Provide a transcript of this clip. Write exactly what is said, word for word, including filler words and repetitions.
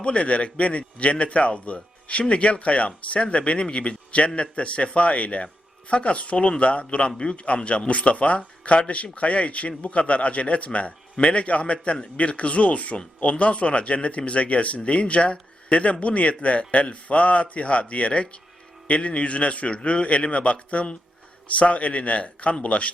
Kabul ederek beni cennete aldı. Şimdi gel Kayam, sen de benim gibi cennette sefa eyle. Fakat solunda duran büyük amcam Mustafa, kardeşim Kaya için bu kadar acele etme. Melek Ahmet'ten bir kızı olsun, ondan sonra cennetimize gelsin deyince, dedem bu niyetle El Fatiha diyerek elini yüzüne sürdü. Elime baktım, sağ eline kan bulaştı.